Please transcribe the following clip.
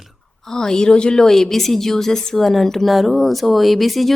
ఈ రోజుల్లో ABC juices అని అంటున్నారు. So ABC.